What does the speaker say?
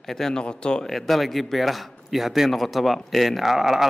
Hadday noqoto dalagii beeraha iyo hadday noqotoba.